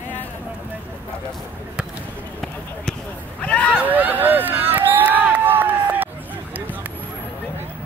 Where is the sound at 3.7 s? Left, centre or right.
Right.